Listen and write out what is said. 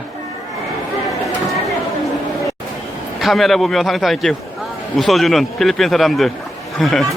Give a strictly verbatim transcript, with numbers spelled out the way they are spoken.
카메라 보면 항상 이렇게 웃어주는 필리핀 사람들.